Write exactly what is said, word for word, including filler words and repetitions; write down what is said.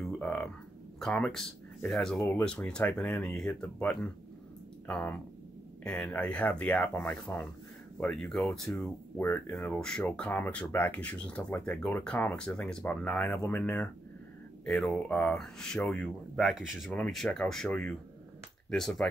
Um, comics. It has a little list when you type it in and you hit the button. Um, and I have the app on my phone, but you go to where it, and it'll show comics or back issues and stuff like that. Go to comics. I think it's about nine of them in there. It'll uh, show you back issues. Well, let me check. I'll show you this if I